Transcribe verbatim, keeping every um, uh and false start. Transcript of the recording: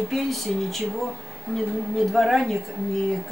Пенсии, ничего, ни, ни двора, ни, ни.